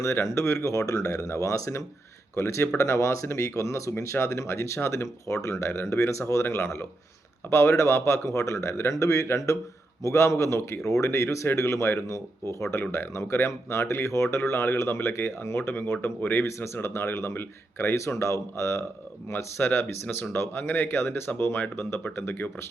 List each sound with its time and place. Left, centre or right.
0.0 s speech: left